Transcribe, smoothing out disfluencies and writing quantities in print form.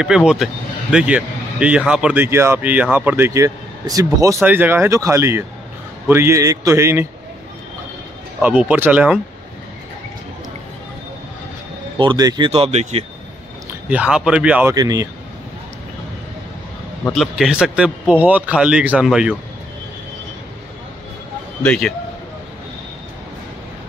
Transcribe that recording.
पे बहुत है। देखिए ये यहाँ पर देखिए आप, ये यहाँ पर देखिए, ऐसी बहुत सारी जगह है जो खाली है और ये एक तो है ही नहीं। अब ऊपर चले हम और देखिए तो आप देखिए यहाँ पर भी आवकें नहीं है, मतलब कह सकते हैं बहुत खाली है किसान भाइयों। देखिए।